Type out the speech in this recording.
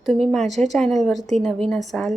तुम्ही माझ्या चॅनलवरती नवीन असाल.